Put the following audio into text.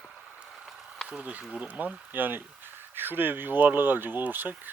Şuradaki grupman, yani şuraya bir yuvarlak alacak olursak.